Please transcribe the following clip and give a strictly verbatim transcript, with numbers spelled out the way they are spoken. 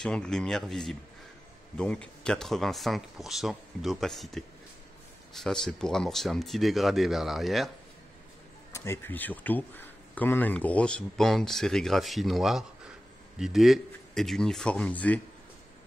De lumière visible. Donc quatre-vingt-cinq pour cent d'opacité. Ça, c'est pour amorcer un petit dégradé vers l'arrière. Et puis surtout, comme on a une grosse bande sérigraphie noire, l'idée est d'uniformiser.